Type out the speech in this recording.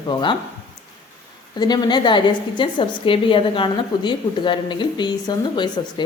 പോകാം. അതിന് മുന്നേ ദാരിയാസ് കിച്ചൻ സബ്സ്ക്രൈബ് ചെയ്യാതെ കാണുന്ന പുതിയ കൂട്ടുകാരുണ്ടെങ്കിൽ പ്ലീസ് ഒന്ന് പോയി സബ്സ്ക്രൈബ്.